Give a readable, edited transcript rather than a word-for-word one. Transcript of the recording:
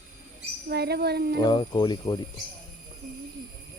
വര പോലെ ഇങ്ങനെ. ആ, കോലി കോലി.